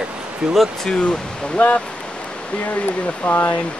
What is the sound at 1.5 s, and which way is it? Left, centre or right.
Speech, left.